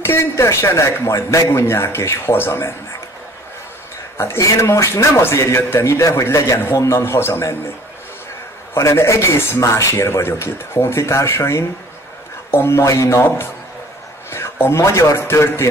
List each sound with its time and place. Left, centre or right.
0.0 s speech: left
4.2 s speech: left
8.7 s speech: left
14.3 s speech: left